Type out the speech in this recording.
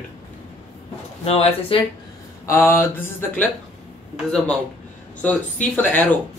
Now, as I said, this is the clip, this is the mount. So see for the arrow.